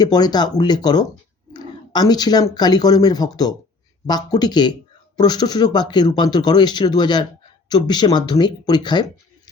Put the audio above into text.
পড়ে তা উল্লেখ করো। আমি ছিলাম কালিকলমের ভক্ত বাক্যটিকে প্রশ্নসূচক বাক্যে রূপান্তর করো। এসেছিল 2024-এ মাধ্যমিক পরীক্ষায়।